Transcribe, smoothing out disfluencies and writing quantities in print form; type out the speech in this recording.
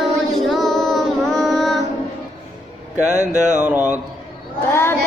Nujumu. Kadarat.